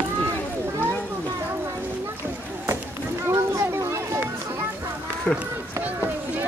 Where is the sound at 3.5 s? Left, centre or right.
Right.